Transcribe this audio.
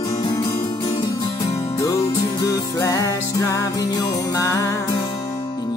Go to the flash drive in your mind.